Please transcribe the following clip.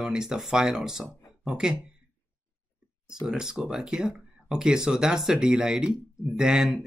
One is the file also. Okay, so let's go back here. Okay, so that's the deal ID. Then